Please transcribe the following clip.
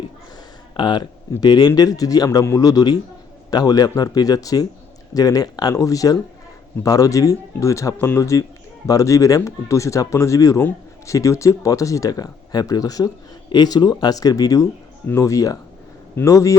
আর ভেরিয়েন্টের যদি আমরা মূল্য ধরি, তাহলে আপনার পেয়ে যাচ্ছে যেখানে unofficial 12 GB 256 GB, 12 GB RAM 256 GB ROM, সেটি হচ্ছে 85 টাকা। হ্যাঁ প্রিয় দর্শক, এই ছিল আজকের ভিডিও নোভিয়া।